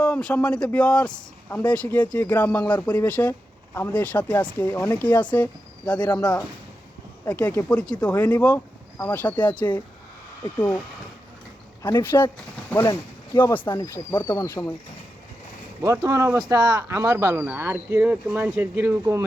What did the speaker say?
সম্মানিত ভিউয়ার্স, আমরা এসে গিয়েছি গ্রাম বাংলার পরিবেশে। আমাদের সাথে আজকে অনেকেই আছে যাদের আমরা একে একে পরিচিত হয়ে নিব। আমার সাথে আছে একটু হানিফ শেখ। বলেন, কি অবস্থা হানিফ শেখ বর্তমান সময়ে? বর্তমান অবস্থা আমার ভালো না, আর কিরকম মানুষের কিরকম।